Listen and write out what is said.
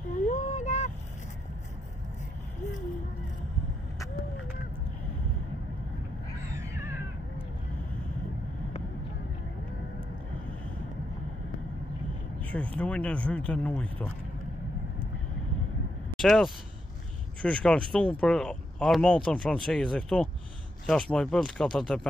Qysh lujnë e zhytën në ujë këtu. Qeth, qysh kanë shtu për armatën franceze këtu, 16 prill 45.